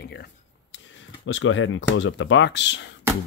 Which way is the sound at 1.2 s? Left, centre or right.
Left.